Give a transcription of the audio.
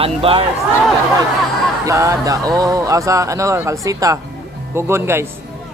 Bars sa Dao, sa ano, Calcita, Kugon guys.